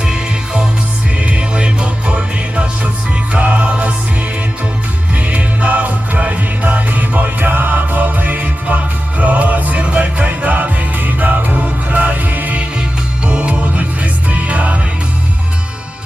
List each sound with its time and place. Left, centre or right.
0.0 s music: right
5.1 s music: right
13.2 s music: right